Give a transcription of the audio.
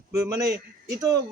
মানে এ তো।